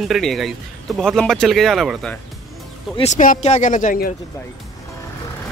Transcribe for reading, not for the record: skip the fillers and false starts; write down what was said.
Entry नहीं है guys, तो बहुत लंबा चल के जाना पड़ता है। तो इस पे आप क्या कहना चाहेंगे अर्चित भाई?